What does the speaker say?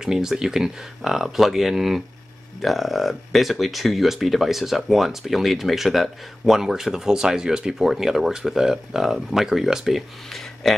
Means that you can plug in basically two USB devices at once, but you'll need to make sure that one works with a full-size USB port and the other works with a micro USB.